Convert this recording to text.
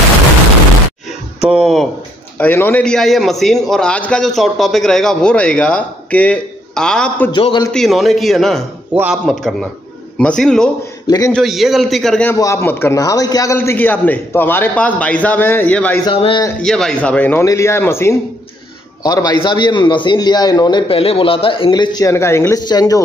तो इन्होंने लिया ये मशीन, और आज का जो टॉपिक रहेगा वो रहेगा कि आप जो गलती इन्होंने की है ना वो आप मत करना। मशीन लो, लेकिन जो ये गलती कर गए हैं वो आप मत करना। हाँ भाई, क्या गलती की आपने? तो हमारे पास भाई साहब हैं, ये भाई साहब हैं, ये भाई साहब हैं, इन्होंने लिया है मशीन। और भाई साहब ये मशीन लिया है इन्होंने, पहले बोला था इंग्लिश चैन का, इंग्लिश चैन जो।